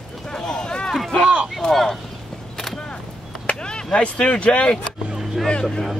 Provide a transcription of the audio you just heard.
Good ball. Oh. Nice through, Jay.